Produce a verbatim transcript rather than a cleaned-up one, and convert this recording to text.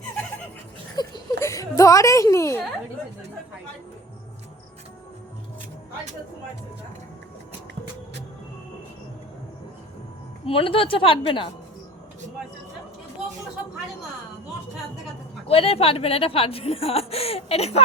ধরেনি। মনে তো হচ্ছে ফাটবে না। ওইটাই ফাটবে না, এটা ফাটবে না, এটা।